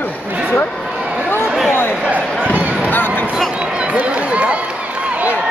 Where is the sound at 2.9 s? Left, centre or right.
Left.